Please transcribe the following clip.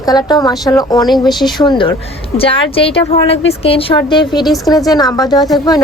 কালারটাও মাশাআল্লাহ অনেক বেশি সুন্দর। যার যেইটা ভালো লাগবে স্ক্রিনশট দিয়ে ভিডিও স্ক্রিনে যে নাম্বার দেওয়া থাকবে ওই।